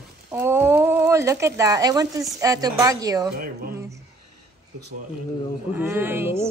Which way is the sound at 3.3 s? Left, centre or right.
Right.